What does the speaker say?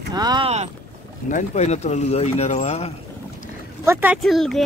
हाँ। नहीं पहिनत रहलू है इनरवा। पता चल गया।